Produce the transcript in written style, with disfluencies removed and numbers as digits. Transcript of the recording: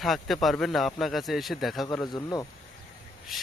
থাকতে পারবেন না আপনার কাছে এসে দেখা করার জন্য।